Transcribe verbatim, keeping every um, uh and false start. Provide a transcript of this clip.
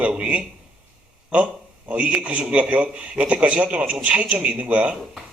거야, 우리. 어? 어, 이게 그래서 우리가 배워, 여태까지 해왔던 거랑 조금 차이점이 있는 거야.